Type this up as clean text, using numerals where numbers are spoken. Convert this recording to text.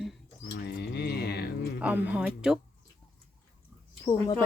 แหม อ่อมหอยจุ๊บ ภูมิว่า